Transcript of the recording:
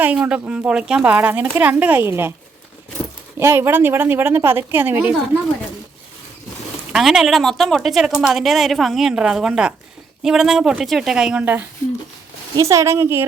കൈ കൊണ്ട് പൊളിക്കാൻ പാടാ. നിനക്ക് രണ്ട് കൈയില്ലേ? ഇവിടെ നിന്ന് ഇവിടെ നിന്ന് ഇവിടെ നിന്ന് പതുക്കെ ഒന്ന് വെടി. അങ്ങനെയല്ലടാ, മൊത്തം പൊട്ടിച്ചെടുക്കുമ്പോൾ അതിന്റേതായൊരു ഭംഗിയുണ്ടോ, അതുകൊണ്ടാ. നീ ഇവിടെ നിന്ന് അങ്ങ് പൊട്ടിച്ച് വിട്ടേ കൈ കൊണ്ട്. ഈ സൈഡങ്ങ് കീറി.